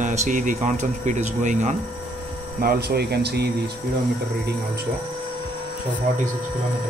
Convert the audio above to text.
See the constant speed is going on, and also you can see the speedometer reading also. So 46 km.